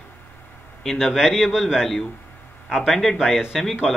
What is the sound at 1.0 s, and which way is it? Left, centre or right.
Speech, centre.